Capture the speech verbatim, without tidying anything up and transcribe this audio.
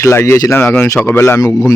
লাগিয়েছিলাম। এখন সকালবেলা আমি ঘুম।